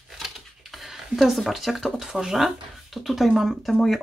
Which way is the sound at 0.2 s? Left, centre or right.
Centre.